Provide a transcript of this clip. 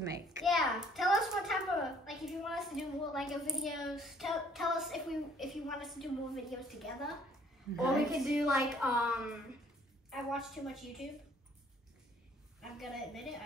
Make. Yeah, tell us what type of, like, if you want us to do more Lego videos, tell us if you want us to do more videos together. Or we could do like, I watch too much YouTube. I'm gonna admit it.